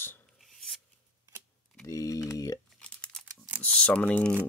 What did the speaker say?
The summoning